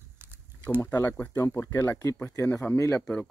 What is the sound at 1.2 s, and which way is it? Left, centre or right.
Speech, left.